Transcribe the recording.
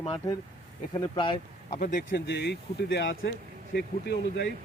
মাঠের এখানে প্রায় আপনারা দেখছেন যে এই খুঁটি দেওয়া আছে, সেই খুঁটি অনুযায়ী।